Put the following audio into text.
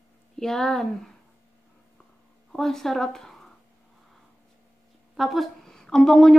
Yan. Oh, ang sarap. Tapos, ang bango niya.